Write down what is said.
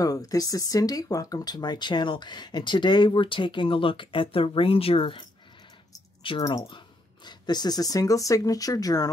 This is Cindy. Welcome to my channel, and today we're taking a look at the Ranger Journal. This is a single signature journal.